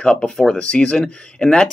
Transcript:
Cup before the season, and that